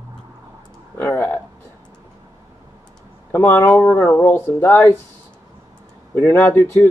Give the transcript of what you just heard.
All right. Come on over. We're going to roll some dice. We do not do twos.